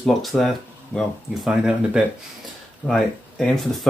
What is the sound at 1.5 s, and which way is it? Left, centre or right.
Speech, centre.